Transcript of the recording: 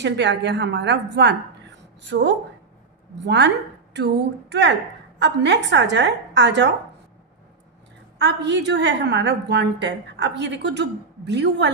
पे आ गया हमारा 1। सो 1 2 12। अब नेक्स्ट आ जाओ। अब ये जो है हमारा 1 10। अब ये देखो जो ब्लू वाला।